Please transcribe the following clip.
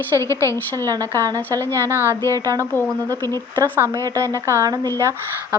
ശരിക്കും ടെൻഷനിലാണ്. കാരണം വെച്ചാൽ ഞാൻ ആദ്യമായിട്ടാണ് പോകുന്നത്. പിന്നെ ഇത്ര സമയമായിട്ട് എന്നെ കാണുന്നില്ല.